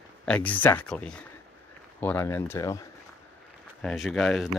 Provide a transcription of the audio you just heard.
Exactly what I'm into. As you guys know.